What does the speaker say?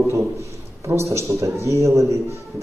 Просто что-то делали.